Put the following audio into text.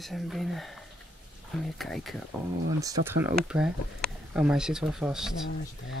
We zijn binnen. Moet je kijken. Oh, het staat gewoon open, hè? Oh, maar hij zit wel vast. Ja, hij zit wel.